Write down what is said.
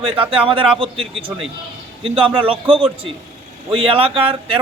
তাতে আমাদের আপত্তির কিছু নেই, কিন্তু আমরা লক্ষ্য করছি ওই এলাকার 13।